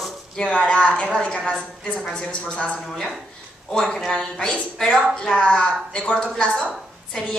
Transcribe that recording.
Llegar a erradicar las desapariciones forzadas en Nuevo León o en general en el país, pero la de corto plazo sería